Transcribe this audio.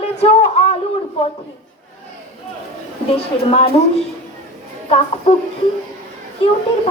চলেছ আলোর পথে। দেশের মানুষ, কাকপক্ষী কেউ টের।